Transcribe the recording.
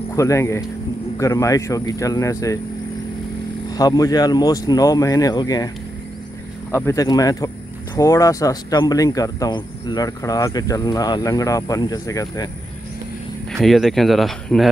खुलेंगे, गर्माइश होगी चलने से। अब मुझे ऑलमोस्ट 9 महीने हो गए हैं, अभी तक मैं थोड़ा सा स्टम्बलिंग करता हूँ, लड़खड़ा के चलना, लंगड़ापन जैसे कहते हैं। ये देखें ज़रा।